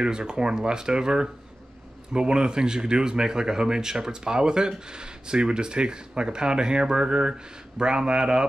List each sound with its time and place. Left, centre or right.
0.0 s speech: right